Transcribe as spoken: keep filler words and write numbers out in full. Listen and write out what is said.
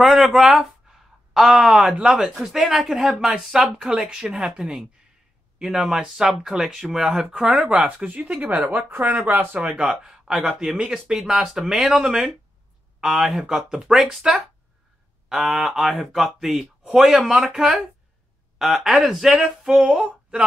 Chronograph. Ah, oh, I'd love it, because then I could have my sub-collection happening. You know, my sub-collection where I have chronographs. Because you think about it, what chronographs have I got? I got the Omega Speedmaster Man on the Moon. I have got the Bregster. Uh, I have got the Heuer Monaco. Uh, and a Zenith four that